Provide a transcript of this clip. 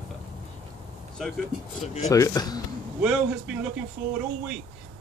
So good. So good. Will has been looking forward all week.